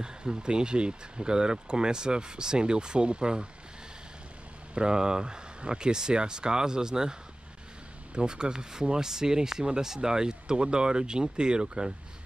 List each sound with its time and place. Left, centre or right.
0.0 s speech: right
4.7 s speech: right